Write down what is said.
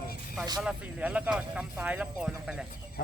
ใส่พละสี่เหรียญแล้วก็กำทรายแล้วโปรยลงไปเลย